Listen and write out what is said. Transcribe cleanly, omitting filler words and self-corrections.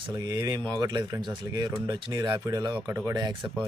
అసలు ఏమీ మోగట్లేదు ఫ్రెండ్స్. అసలుకి రెండు వచ్చినాయి ర్యాపిడోలో, ఒకటి కూడా యాక్సెప్ట్.